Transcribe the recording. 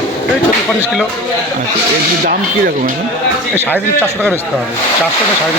এই 40-50 কিলো। আচ্ছা, এর দাম কীরকম এখন? এই 350-400 টাকা বেচতে হবে, 400 টাকা।